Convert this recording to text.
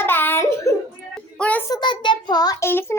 Ben. Burası da depo. Elif'in